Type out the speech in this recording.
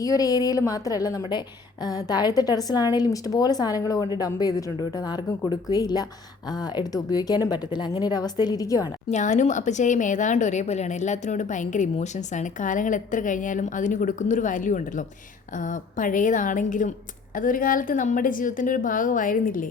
ഈ ഒരു ഏരിയയിൽ മാത്രമല്ല, നമ്മുടെ താഴത്തെ ടെറസിലാണെങ്കിലും ഇഷ്ടംപോലെ സാധനങ്ങൾ കൊണ്ട് ഡംപ് ചെയ്തിട്ടുണ്ട് കേട്ടോ. അത് ആർക്കും കൊടുക്കുകയില്ല, എടുത്ത് ഉപയോഗിക്കാനും പറ്റത്തില്ല. അങ്ങനെ ഒരു അവസ്ഥയിലിരിക്കുകയാണ്. ഞാനും അപ്പച്ചയും ഏതാണ്ട് ഒരേപോലെയാണ്. എല്ലാത്തിനോടും ഭയങ്കര ഇമോഷൻസാണ്. കാലങ്ങൾ എത്ര കഴിഞ്ഞാലും അതിന് കൊടുക്കുന്നൊരു വാല്യൂ ഉണ്ടല്ലോ. പഴയതാണെങ്കിലും അതൊരു കാലത്ത് നമ്മുടെ ജീവിതത്തിന്റെ ഒരു ഭാഗമായിരുന്നില്ലേ.